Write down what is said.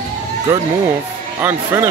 Good move and finish.